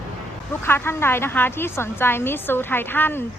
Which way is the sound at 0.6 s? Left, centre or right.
Centre.